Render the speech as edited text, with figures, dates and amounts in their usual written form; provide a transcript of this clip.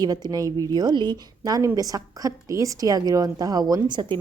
ಇವತ್ತಿನ ಈ ವಿಡಿಯೋಲಿ ನಾನು ನಿಮಗೆ ಸಖತ್ ಟೇಸ್ಟಿಯಾಗಿರುವಂತಹ ಒಂದು ಸತಿ.